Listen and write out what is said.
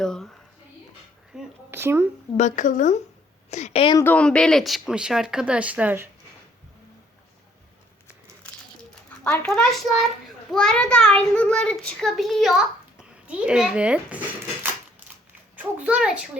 Kim? Bakalım. Ndombele çıkmış arkadaşlar. Arkadaşlar, bu arada aynıları çıkabiliyor. Değil mi? Evet. Çok zor açılıyor.